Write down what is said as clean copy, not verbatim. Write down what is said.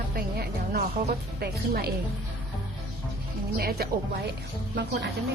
ไปอย่างเงี้ยเดี๋ยวหน่อเขาก็แตกขึ้นมาเอง อย่างนี้แม่จะอบไว้ บางคนอาจจะไม่